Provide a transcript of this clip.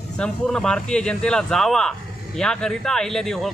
संपूर्ण भारतीय जनतेला जावा याकरिता अहिल्यादेवी.